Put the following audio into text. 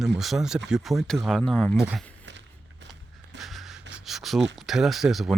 뭐 sunset viewpoint 가나 뭐 숙소 테라스에서 보나.